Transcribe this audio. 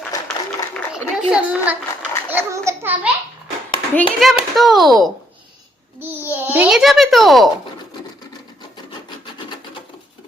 এরকম করতে হবে। ভেঙে যাবে তো। দিয়ে ভেঙে যাবে তো।